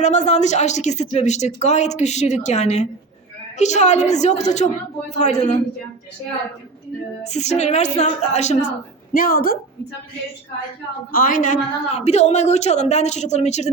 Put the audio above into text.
Ramazan'da hiç açlık hissetmemiştik. Gayet güçlüydük yani. Hiç halimiz yoktu, çok faydalı. Şey aldım. Siz şimdi üniversite aşaması ne aldın? Vitamin D3 K2 aldım. Aynen. Bir de omega 3 alın. Ben de çocuklarımı içirdim.